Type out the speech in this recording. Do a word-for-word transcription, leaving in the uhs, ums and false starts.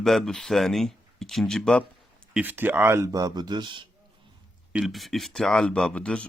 Babü thani, ikinci bab iftial babıdır. İftial babıdır.